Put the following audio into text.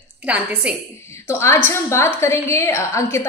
क्रांति सिंह। तो आज हम बात करेंगे अंकिता।